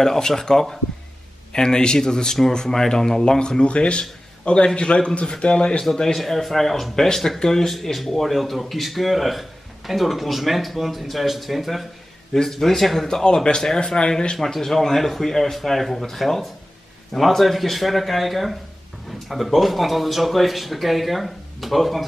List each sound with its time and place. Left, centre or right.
0.0 s speech: centre; by 5.8 s left
5.8 s speech: centre
13.2 s speech: left; by 22.0 s centre